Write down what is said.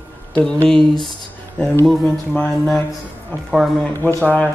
the lease and move into my next apartment, which I